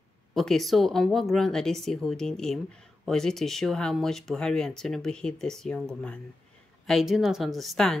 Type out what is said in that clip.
Okay, so on what ground are they still holding him? Or is it to show how much Buhari and Tinubu hate this young man? I do not understand.